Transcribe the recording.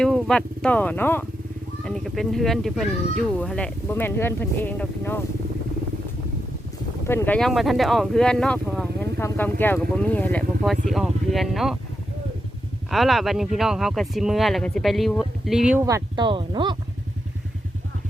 วิววัดต่อเนาะ อันนี้ก็เป็นเฮือนที่เพิ่นอยู่หั้นแหละบ่แม่นเฮือนเพิ่นเองดอกพี่น้อง เพิ่นก็ยังบ่ทันได้ออกเฮือนเนาะเพราะว่าเงินคำกำแก้วก็บ่มีหั้นแหละบ่พอสิออกเฮือนเนาะ เอาล่ะบัดนี้พี่น้องเฮาก็สิเมื่อแล้วก็สิไปรีวิววัดต่อเนาะ